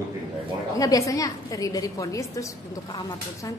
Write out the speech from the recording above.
Enggak, biasanya dari vonis terus untuk ke amar putusan.